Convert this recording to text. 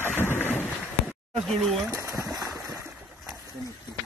De l'eau, hein.